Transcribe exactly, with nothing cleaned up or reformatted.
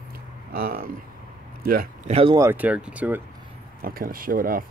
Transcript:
Um, yeah, it has a lot of character to it. I'll kind of show it off.